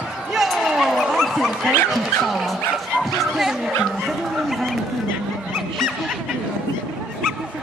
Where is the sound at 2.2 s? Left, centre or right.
Centre.